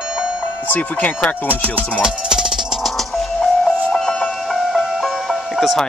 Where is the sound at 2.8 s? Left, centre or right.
Centre.